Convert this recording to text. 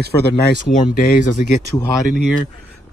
For the nice warm days, doesn't get too hot in here.